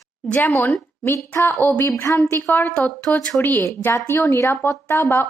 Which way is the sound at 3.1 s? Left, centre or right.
Centre.